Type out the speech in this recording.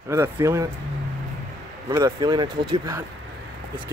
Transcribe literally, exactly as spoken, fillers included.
Remember that feeling? Remember that feeling I told you about? It's